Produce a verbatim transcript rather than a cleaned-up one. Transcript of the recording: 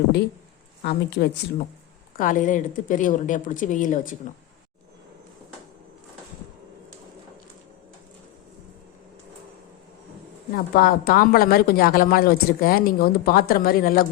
இப்படி அமுக்கி வச்சிடணும். காலையில் எடுத்து பெரிய உருண்டையாக பிடிச்சி வெயிலில் வச்சுக்கணும். நான் பா தாம்பழம் மாதிரி கொஞ்சம் அகலமானதில் வச்சுருக்கேன். நீங்கள் வந்து பாத்திரம் மாதிரி நல்லா.